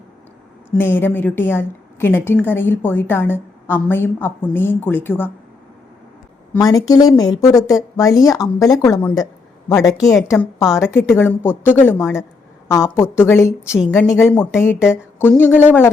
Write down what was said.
നേരമിരുട്ടിയാൽ കിണറ്റിൻകരയിൽ പോയിട്ടാണ് അമ്മയും അപ്പുണ്ണിയും കുളിക്കുക. മനക്കിലെ മേൽപ്പുറത്ത് വലിയ അമ്പലക്കുളമുണ്ട്. വടക്കേയറ്റം പാറക്കെട്ടുകളും പൊത്തുകളുമാണ്. ആ പൊത്തുകളിൽ ചീങ്കണ്ണികൾ മുട്ടയിട്ട് കുഞ്ഞുങ്ങളെ.